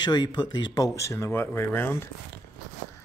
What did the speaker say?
Sure you put these bolts in the right way round.